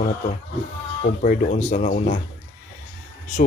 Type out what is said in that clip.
Na to compare doon sa nauna. So